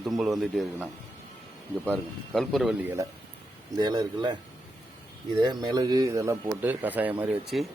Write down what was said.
தும்பல் வந்துகிட்டே இருக்குண்ணா. இங்கே பாருங்கள், கற்பூரவள்ளி இலை, இந்த இலை இருக்குல்ல, இதை மிளகு இதெல்லாம் போட்டு கஷாயம் மாதிரி வச்சு.